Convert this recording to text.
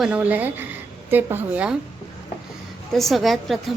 बनवलं आहे ते पाहूया. तर सगळ्यात प्रथम.